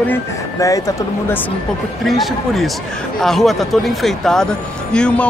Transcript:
Né? E tá todo mundo assim um pouco triste por isso. A rua tá toda enfeitada e uma